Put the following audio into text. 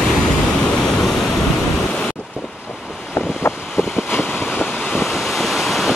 (no speech)